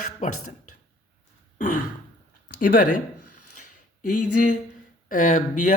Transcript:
Percent. এবারে এই যে